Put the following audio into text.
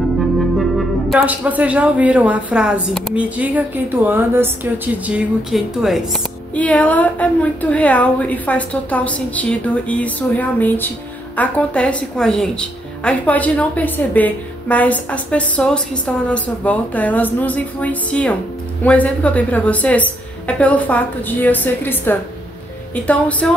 Eu acho que vocês já ouviram a frase: "Me diga quem tu andas, que eu te digo quem tu és." E ela é muito real e faz total sentido, e isso realmente acontece com a gente. A gente pode não perceber, mas as pessoas que estão à nossa volta, elas nos influenciam. Um exemplo que eu tenho pra vocês é pelo fato de eu ser cristã. Então, se eu